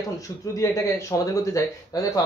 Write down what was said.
এখন সূত্র দিয়ে এটাকে সমাধান করতে যাই, তাহলে দেখো।